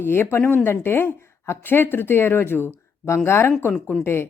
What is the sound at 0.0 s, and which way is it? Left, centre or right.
Speech, left.